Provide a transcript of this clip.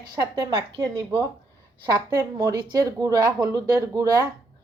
একসাথে মাখিয়ে নিব, সাথে মরিচের গুঁড়া, হলুদের গুঁড়া।